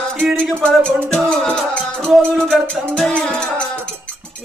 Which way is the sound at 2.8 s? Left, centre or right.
Centre.